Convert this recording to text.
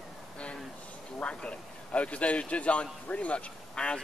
And straggly, because they're designed pretty much as